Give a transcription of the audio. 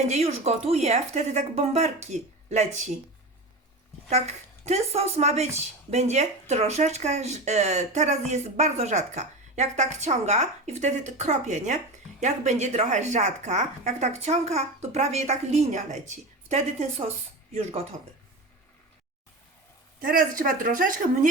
Będzie już gotuje, wtedy tak bąbelki leci. Tak, ten sos ma być, będzie troszeczkę, teraz jest bardzo rzadka. Jak tak ciąga i wtedy kropie, nie? Jak będzie trochę rzadka, jak tak ciąga, to prawie tak linia leci. Wtedy ten sos już gotowy. Teraz trzeba troszeczkę mniej.